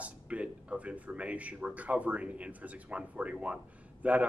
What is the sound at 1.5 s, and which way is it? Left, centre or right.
Speech, right.